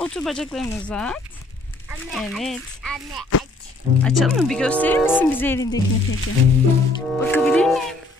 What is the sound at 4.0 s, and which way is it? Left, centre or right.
Speech, centre.